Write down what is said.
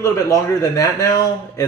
A little bit longer than that now.